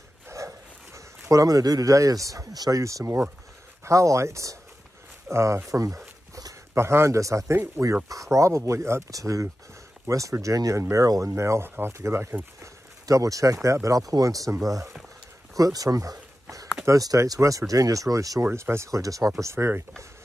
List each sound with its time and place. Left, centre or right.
0.3 s a sound: right
2.8 s speech: right
5.7 s a sound: right
6.7 s speech: right
9.1 s speech: right
13.0 s speech: right
18.4 s speech: right
19.4 s speech: right